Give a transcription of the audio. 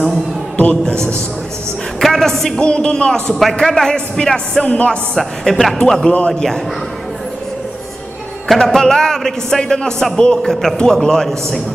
Todas as coisas. Cada segundo nosso, Pai, cada respiração nossa é para a Tua glória. Cada palavra que sair da nossa boca é para a Tua glória, Senhor.